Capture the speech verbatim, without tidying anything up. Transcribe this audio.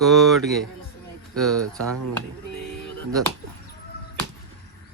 Coat घे चांगलं.